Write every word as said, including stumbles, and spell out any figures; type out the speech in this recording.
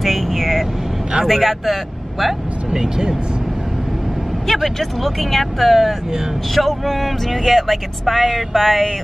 Stay here. Because they got the, what? There's too many kids. Yeah, but just looking at the yeah. showrooms and you get like inspired by.